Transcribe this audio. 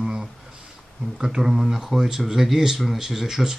котором он находится в задействованности за счет